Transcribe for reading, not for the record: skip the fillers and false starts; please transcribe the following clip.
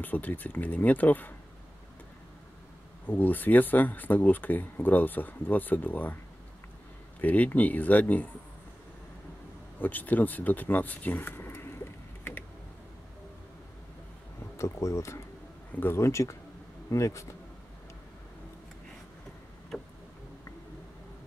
130 миллиметров. Углы свеса с нагрузкой в градусах 22. Передний и задний от 14 до 13. Вот такой вот газончик Next.